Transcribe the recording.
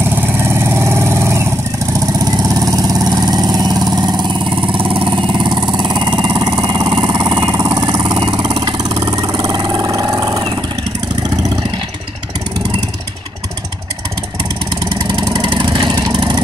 (no speech)